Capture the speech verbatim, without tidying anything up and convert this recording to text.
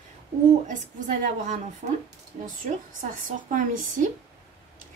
Ou est-ce que vous allez avoir un enfant? Bien sûr, ça sort quand même ici.